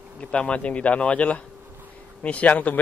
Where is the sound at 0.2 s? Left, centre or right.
Left.